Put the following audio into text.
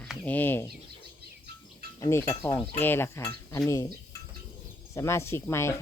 นี่ อันนี้ก็ท้องแก่แล้วค่ะ อันนี้สมาชิกใหม่